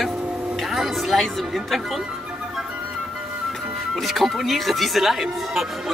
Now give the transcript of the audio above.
Ganz leise im Hintergrund. Und ich komponiere diese Lines.